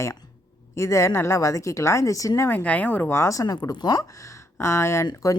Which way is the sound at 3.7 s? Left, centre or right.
Left.